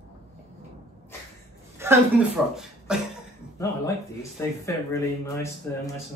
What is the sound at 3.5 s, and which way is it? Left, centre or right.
Speech, centre.